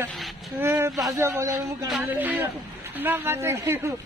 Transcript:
Baje bojar mu kan. Na baje.